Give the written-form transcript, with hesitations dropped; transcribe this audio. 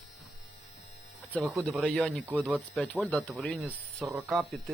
Це виходить в районі, коли 25 вольт, дати в районі 45.